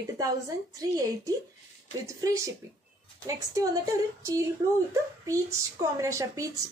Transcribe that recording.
8380 with free shipping. Next വന്നിട്ട് ഒരു teal blue with peach combination, peach.